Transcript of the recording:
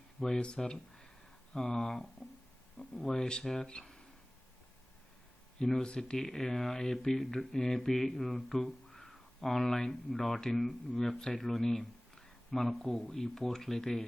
YSR university AP2online.in వెబ్సైట్లోని మనకు ఈ పోస్టులు అయితే.